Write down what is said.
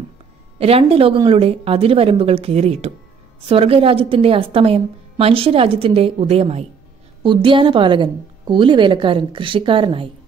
രണ്ട് ലോകങ്ങളുടെ അതിരുവരമ്പുകൾ കീറിയിട്ടു. സ്വർഗരാജ്യത്തിന്റെ അസ്തമയം മനുഷ്യരാജ്യത്തിന്റെ ഉദയമായി. ഉദ്യാനപാലകൻ കൂലിവേലക്കാരൻ കൃഷിക്കാരനായി.